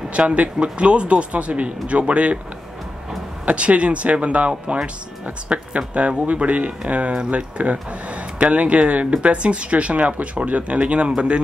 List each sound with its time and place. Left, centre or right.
0.1 s speech: right
3.4 s speech: right